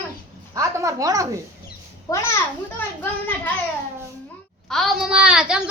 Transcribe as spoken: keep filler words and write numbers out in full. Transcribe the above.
આ તમાર ભોણો છે. ભોણા, હું તમારા ગામના ઢાળે. આવો મામા, ચમ?